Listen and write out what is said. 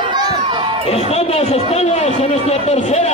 Estamos en nuestra tercera.